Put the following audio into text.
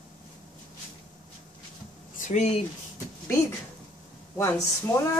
Three big, one smaller.